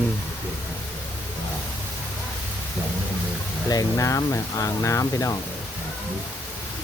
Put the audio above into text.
แหล่งน้ำอ่างน้ำพี่น้อง